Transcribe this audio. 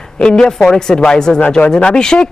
India Forex Advisors now joins in. Abhishek,